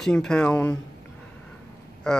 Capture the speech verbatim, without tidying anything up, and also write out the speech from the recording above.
Pound.